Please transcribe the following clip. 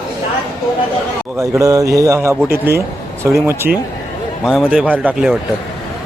बघा इकडं हे ह्या बोटीतली सगळी मच्छी माझ्यामध्ये बाहेर टाकली वाटतं.